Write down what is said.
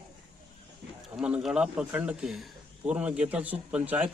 अमनगढ़ा प्रखंड के पूर्व में गेतलसूद पंचायत।